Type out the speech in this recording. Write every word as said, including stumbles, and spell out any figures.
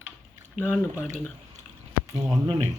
না না, পারবে না। অন্ন নেই।